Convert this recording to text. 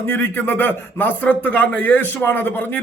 പറഞ്ഞിരിക്കുന്നത് നസ്രത്തുകാരൻ യേശുവാണ് അത്.